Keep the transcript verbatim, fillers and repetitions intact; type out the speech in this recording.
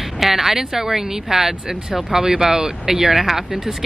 And I didn't start wearing knee pads until probably about a year and a half into skating.